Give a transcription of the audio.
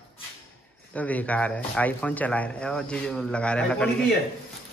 तो बेकार है, आईफोन चला रहा है और जो लगा रहा है लकड़ी की है।